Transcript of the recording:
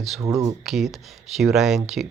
झुळुकीत शिवरायांची.